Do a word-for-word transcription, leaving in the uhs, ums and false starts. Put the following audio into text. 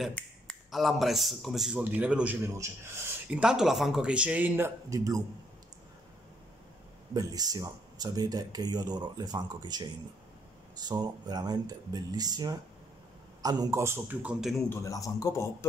All'ampress, come si suol dire, veloce veloce. Intanto la Funko Keychain di Blue, bellissima, sapete che io adoro le Funko Keychain, sono veramente bellissime, hanno un costo più contenuto della Funko Pop.